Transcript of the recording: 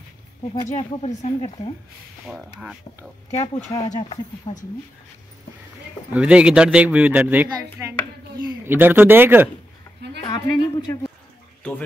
फूफा जी आपको परेशान करते हैं? हाँ। तो क्या पूछा आज आपसे फूफा जी ने? देख इधर देख, इधर देख, इधर तो देख। आपने नहीं पूछा? तो फिर।